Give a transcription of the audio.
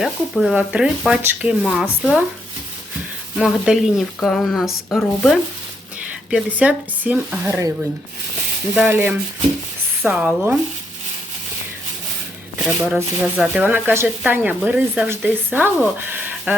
Я купила три пачки масла. Магдалінівка у нас робить 57 гривень. Далі сало. Треба розв'язати. Вона каже: "Таня, бери завжди сало."